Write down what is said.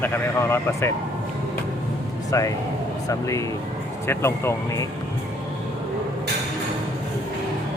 นะครับแอลกอฮอล์100%ใส่สำลีเช็ดลงตรงนี้